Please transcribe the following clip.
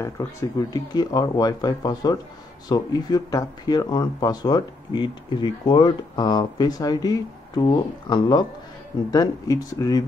Network security key or Wi-Fi password. So if you tap here on password, it required Face ID to unlock. Then it's